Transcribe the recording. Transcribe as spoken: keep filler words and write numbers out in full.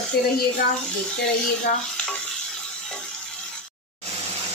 करते रहिएगा, देखते रहिएगा।